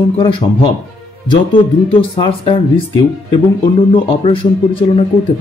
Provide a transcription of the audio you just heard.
করা সম্ভব। যত দ্রুত search and rescue এবং অন্যান্য অপারেশন পরিচালনা করতে।